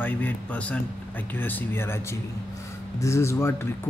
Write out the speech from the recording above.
58% accuracy we are achieving. This is what required.